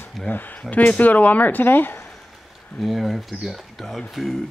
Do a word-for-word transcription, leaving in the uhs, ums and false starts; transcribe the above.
Yeah. Do we have to go to Walmart today? Yeah, we have to get dog food.